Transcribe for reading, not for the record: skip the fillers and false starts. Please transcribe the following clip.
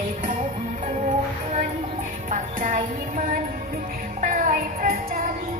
พบผู้พันปักใจมั่น ใต้พระจันทร์